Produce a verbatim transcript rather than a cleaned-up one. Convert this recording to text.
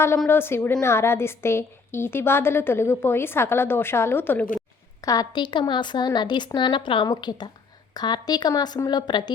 కాలంలో శివుడిని ఆరాధిస్తే ఈతి బాధలు తొలగిపోయి సకల దోషాలు తొలగును. కార్తీక మాస నదీ స్నాన ప్రాముఖ్యత. కార్తీక మాసంలో ప్రతి.